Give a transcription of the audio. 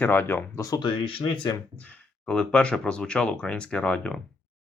Радіо до 100-ї річниці, коли вперше прозвучало українське радіо.